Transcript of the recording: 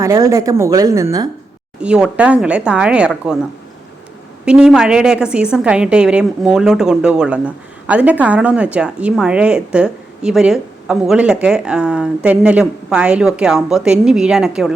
മലകളുടെയൊക്കെ മുകളിൽ നിന്ന് ഈ ഒട്ടകങ്ങളെ താഴെ ഇറക്കുമെന്ന്. പിന്നെ ഈ മഴയുടെയൊക്കെ സീസൺ കഴിഞ്ഞിട്ടേ ഇവരെ മുകളിലോട്ട് കൊണ്ടുപോകുള്ളെന്ന്. അതിന്റെ കാരണമെന്ന് വെച്ചാൽ ഈ മഴയത്ത് ഇവർ മുകളിലൊക്കെ തെന്നലും പായലും ഒക്കെ ആകുമ്പോൾ തെന്നി വീഴാനൊക്കെയുള്ള.